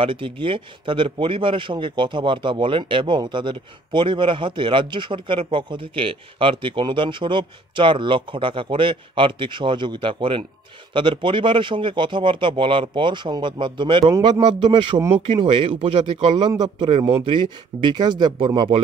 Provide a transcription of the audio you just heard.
বাড়িতে গিয়ে তাদের পরিবারের সঙ্গে কথাবার্তা বলেন এবং তাদের পরিবারের হাতে রাজ্য সরকারের পক্ষ থেকে আর্থিক অনুদান স্বরূপ 4 লক্ষ টাকা করে আর্থিক সহযোগিতা করেন। তাদের পরিবারের সঙ্গে কথাবার্তা বলার পর সংবাদ মাধ্যমের সম্মুখীন হয়ে উপজাতি কল্যাণ দপ্তরের মন্ত্রী বিকাশ দেববর্মা বলেন।